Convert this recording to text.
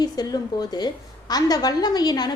செல்லும் போது அந்த வல்லமையின்.